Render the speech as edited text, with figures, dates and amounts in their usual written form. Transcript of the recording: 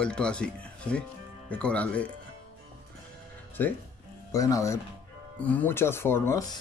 Vuelto así, ¿sí? Hay que cobrarle, ¿sí? Pueden haber muchas formas.